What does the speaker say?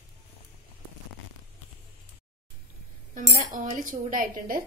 നമ്മുടെ ഓയിൽ ചൂടായിട്ടുണ്ട്.